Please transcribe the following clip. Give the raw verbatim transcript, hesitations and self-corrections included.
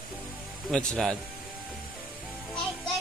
What's that?